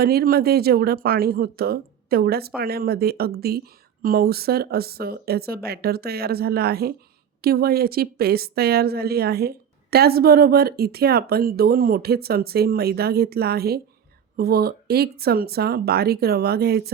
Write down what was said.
पनीरमध्ये जेवढं पाणी होतं तेवढ्याच पाण्यामध्ये अगदी मऊसर असं याचं बॅटर तयार झालं आहे किंवा याची पेस्ट तयार झाली आहे. त्याचबरोबर इथे आपण 2 मोठे चमचे मैदा घेतला आहे व 1 चमचा बारीक रवा घ्यायचा.